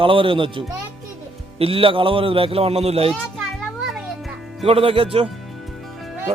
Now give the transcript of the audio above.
കളവ് പറയുന്നു വെച്ചു. ഇല്ല, കളവ് പറയുന്നു. ബാക്കിലെ മണ്ണൊന്നുമില്ല. ഇങ്ങോട്ട് നോക്കി അച്ചു.